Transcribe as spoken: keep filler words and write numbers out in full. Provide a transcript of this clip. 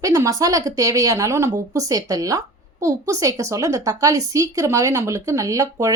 இப்போ இந்த மசாலாவுக்கு தேவையானாலும் நம்ம உப்பு சேர்த்துடலாம். இப்போ உப்பு சேர்க்க சொல்ல இந்த தக்காளி சீக்கிரமாகவே நம்மளுக்கு நல்லா குழ.